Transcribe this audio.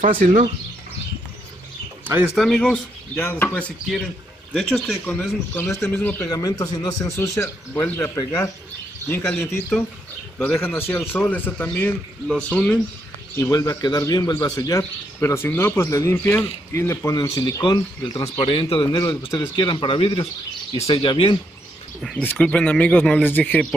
Fácil, ¿no? Ahí está, amigos. Ya después, si quieren. De hecho, con este mismo pegamento, si no se ensucia, vuelve a pegar. Bien calientito. Lo dejan así al sol. Este también los unen y vuelve a quedar bien, vuelve a sellar. Pero si no, pues le limpian y le ponen silicón del transparente o del negro, del que ustedes quieran, para vidrios, y sella bien. Disculpen, amigos, no les dije.